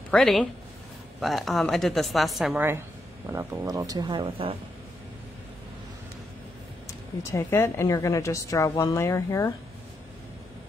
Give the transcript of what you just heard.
Pretty, but I did this last time where I went up a little too high with it. You take it and you're going to just draw one layer here.